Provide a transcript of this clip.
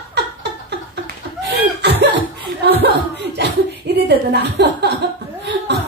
자, 이래 되더나.